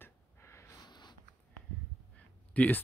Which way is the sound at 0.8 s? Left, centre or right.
Left.